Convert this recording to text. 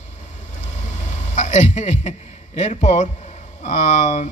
Erpor.